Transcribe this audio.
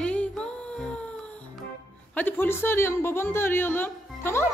Eyvah. Hadi polisi arayalım, babanı da arayalım. Tamam.